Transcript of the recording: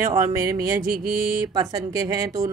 और मेरे मियाँ जी की पसंद के हैं, तो।